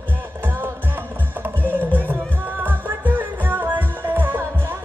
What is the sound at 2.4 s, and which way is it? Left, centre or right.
Music, right.